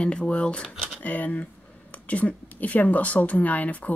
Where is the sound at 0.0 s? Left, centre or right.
Left.